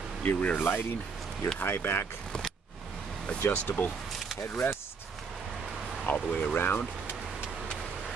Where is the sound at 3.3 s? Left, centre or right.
Left.